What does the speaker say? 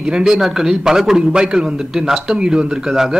2 நாட்களில் பல கோடி ரூபாய்கள் வந்துட்டு நஷ்டம் ஈடு வந்திருக்கதாக.